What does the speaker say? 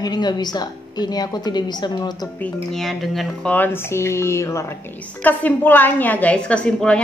Ini nggak bisa, ini aku tidak bisa menutupinya dengan concealer guys. Kesimpulannya guys, kesimpulannya.